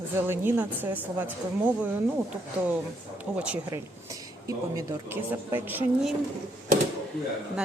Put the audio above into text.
Зеленіна це словацькою мовою, ну, тобто овочі гриль. І помідорки запечені.